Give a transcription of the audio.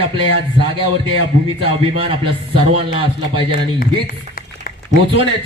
आपल्या या जाग्यावरती या भूमीचा अभिमान आपल्या सर्वांना असला पाहिजे आणि हीच पोचवण्याची.